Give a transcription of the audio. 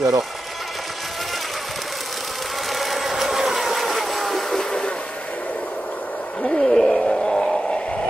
やろう。